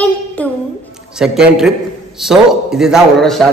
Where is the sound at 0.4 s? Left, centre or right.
Centre.